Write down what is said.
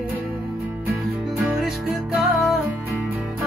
नूर इश्क का।